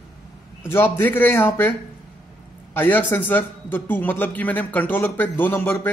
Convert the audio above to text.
जो आप देख रहे हैं यहाँ पे IR sensor तो 2, मतलब कि मैंने कंट्रोलर पे 2 नंबर पे।